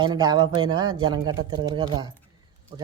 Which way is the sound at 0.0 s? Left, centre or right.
Centre.